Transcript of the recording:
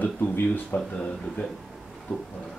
Two views, but the vet took.